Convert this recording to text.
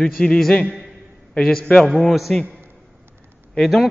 L'utiliser. Et j'espère vous aussi. Et donc,